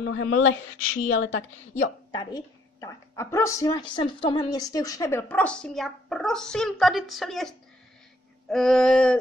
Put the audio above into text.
Mnohem lehčí, ale tak, jo, tady, tak. A prosím, ať jsem v tomhle městě už nebyl, prosím, já prosím, tady celý je.